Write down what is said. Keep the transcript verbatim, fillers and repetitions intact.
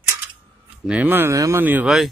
Nema, nema ni ovaj.